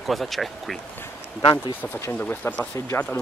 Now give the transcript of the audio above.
Cosa c'è qui? Intanto io sto facendo questa passeggiata.